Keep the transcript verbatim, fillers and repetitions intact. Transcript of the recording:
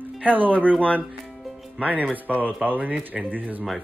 Hello everyone, my name is Pavel Paulinich and this is my